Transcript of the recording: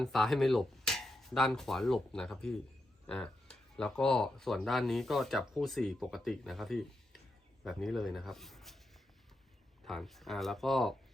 ซ้ายไม่หลบ ด้านขวาหลบนะครับพี่ แล้วก็ส่วนด้านนี้ก็จับคู่4ปกตินะครับพี่ แบบนี้เลยนะครับ ฐานแล้วก็